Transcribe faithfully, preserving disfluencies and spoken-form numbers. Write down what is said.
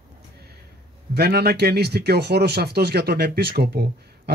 Δεν ανακαινίστηκε ο χώρος αυτός για τον επίσκοπο.